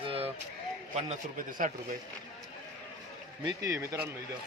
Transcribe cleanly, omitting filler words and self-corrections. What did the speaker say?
50 रुपये ते 60 रुपये. मेथी आहे मित्रांनो इथं.